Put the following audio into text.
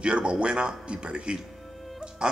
Hierbabuena y perejil.